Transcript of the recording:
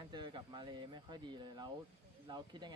เจอกับมาเลไม่ค่อยดีเลยแล้วเราคิดยังไง